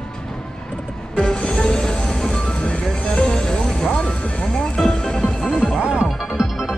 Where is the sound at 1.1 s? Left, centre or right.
Centre.